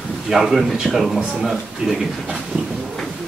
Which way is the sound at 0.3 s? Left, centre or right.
Centre.